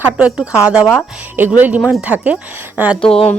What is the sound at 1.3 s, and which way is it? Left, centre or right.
Speech, right.